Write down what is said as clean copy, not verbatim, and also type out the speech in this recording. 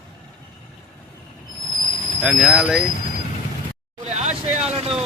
ఆశయాలను.